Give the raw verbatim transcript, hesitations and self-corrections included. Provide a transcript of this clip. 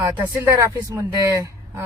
Tahsildar office ಮುಂದೆ.